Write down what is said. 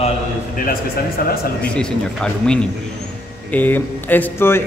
De las que están instaladas, aluminio. Sí, señor, aluminio. Esto